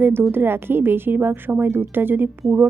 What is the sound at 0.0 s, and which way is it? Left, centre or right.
A woman's voice, right.